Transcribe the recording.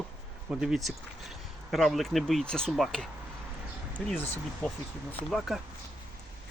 О, дивіться, равлик не боїться собаки. Лізе собі, пофіг йому собака.